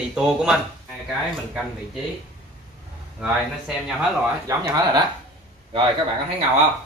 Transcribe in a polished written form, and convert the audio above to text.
Tua của mình. Hai cái mình canh vị trí. Rồi nó xem nhau hết rồi, giống nhau hết rồi đó. Rồi các bạn có thấy ngầu không?